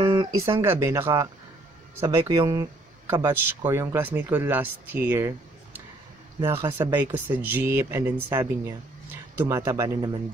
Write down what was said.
Isang gabi, nakasabay ko yung kabatch ko, yung classmate ko last year. Nakasabay ko sa jeep and then sabi niya, tumataba na naman.